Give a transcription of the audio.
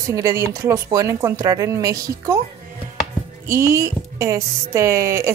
Los ingredientes los pueden encontrar en México y este.